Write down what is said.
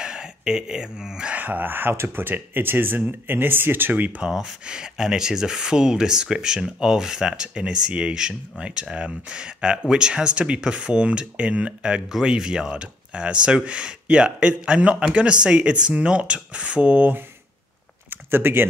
How to put it? It is an initiatory path, and it is a full description of that initiation, right? Which has to be performed in a graveyard. So, yeah, I'm going to say it's not for the beginner.